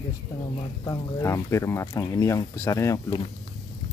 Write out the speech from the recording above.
Setengah matang, guys. Hampir matang. Ini yang besarnya yang belum.